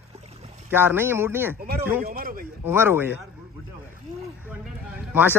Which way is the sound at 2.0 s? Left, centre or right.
Right.